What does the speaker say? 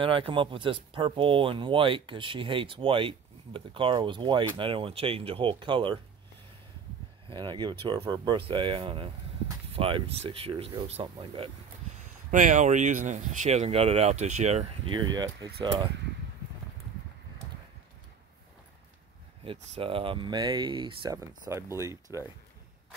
Then I come up with this purple and white because she hates white, but the car was white and I didn't want to change the whole color. And I give it to her for her birthday, I don't know, 5-6 years ago, something like that. But anyhow, we're using it. She hasn't got it out this year yet. It's May 7th, I believe, today.